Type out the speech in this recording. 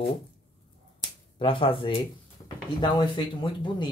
Pra fazer e dá um efeito muito bonito.